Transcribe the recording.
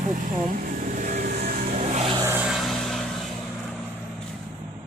ปลูกหอม